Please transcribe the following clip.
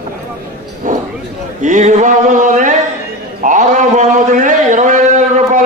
ఈ విభాగంలోనే ఆరో బహుమతిని 25,000 రూపాయలు.